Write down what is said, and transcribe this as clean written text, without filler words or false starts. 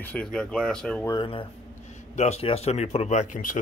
You see it's got glass everywhere in there. Dusty. I still need to put a vacuum system.